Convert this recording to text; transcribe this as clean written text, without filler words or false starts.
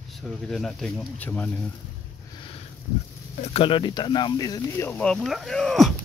So kita nak tengok macam mana kalau ditanam di sini. Ya Allah, beratnya.